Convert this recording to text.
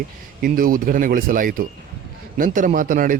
ಇಂದು ಉದ್ಘಾಟನೆಗೊಳಿಸಲಾಯಿತು. ನಂತರ ಮಾತನಾಡಿದ.